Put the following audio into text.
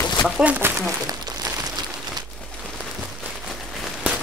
Распакуем, посмотрим.